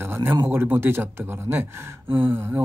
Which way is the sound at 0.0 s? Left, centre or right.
Right.